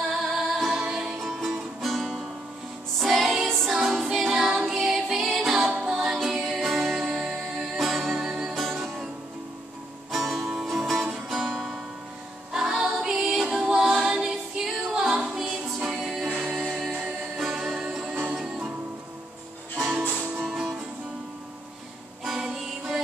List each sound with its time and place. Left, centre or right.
0.5 s music: centre
10.1 s music: centre
12.5 s music: centre
13.7 s a capella: centre
16.3 s music: centre
17.4 s music: centre
18.0 s music: right
18.3 s music: centre
20.0 s music: right
20.5 s music: centre
22.2 s music: centre